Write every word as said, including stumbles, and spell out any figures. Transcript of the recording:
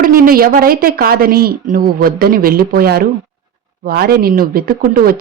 నిన్ను ఎవరైతే కాదని నువ్వు వద్దని వెళ్ళిపోయారు, వారే నిన్ను వెతుక్కుంటూ.